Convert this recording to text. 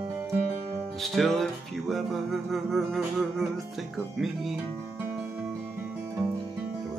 Still, if you ever think of me, it